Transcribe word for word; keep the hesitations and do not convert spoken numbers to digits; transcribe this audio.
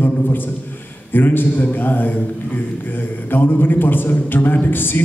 गर्नुपर्छ, हिरोइनसित गा गाउनु पनि पर्छ, ड्रामेटिक सिन।